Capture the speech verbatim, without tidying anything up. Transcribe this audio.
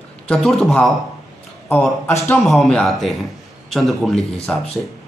चतुर्थ भाव और अष्टम भाव में आते हैं चंद्र कुंडली के हिसाब से।